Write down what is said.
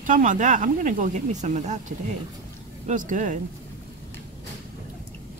Talking about that, I'm gonna go get me some of that today. It was good.